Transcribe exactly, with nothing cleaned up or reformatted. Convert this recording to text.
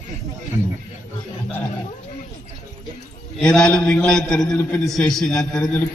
ഏതായാലും നിങ്ങളെ തെരഞ്ഞെടുപ്പിന് ശേഷം ഞാൻ തെരഞ്ഞെടുപ്പ്.